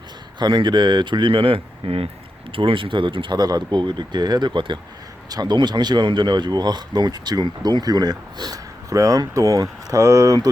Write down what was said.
가는 길에 졸리면은 졸음 쉼터에서 좀 자다 가고 이렇게 해야 될 것 같아요. 너무 장시간 운전해가지고 너무 지금 너무 피곤해요. 그럼 또 다음 또.